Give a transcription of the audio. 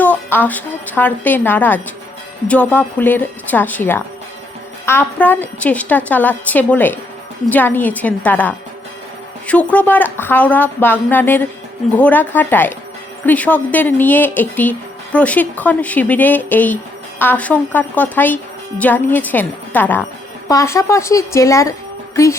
আশা ছাড়তে নারাজ জবা ফুলের চাষিরা। আপ্রাণ চেষ্টা চালাচ্ছে বলে জানিয়েছেন তারা। শুক্রবার হাওড়া বাগনানের ঘোড়াঘাটায় কৃষকদের নিয়ে একটি প্রশিক্ষণ শিবিরে এই আশঙ্কার কথাই জানিয়েছেন তারা। পাশাপাশি জেলার কৃষি।